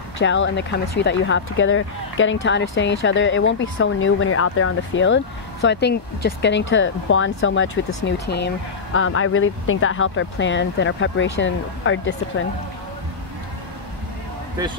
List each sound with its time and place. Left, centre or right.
0.2 s speech: left